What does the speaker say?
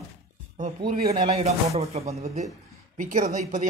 பூர்வீக நிலம் இடம் போன்றவற்றை வந்து விற்கிறது இப்போதைய.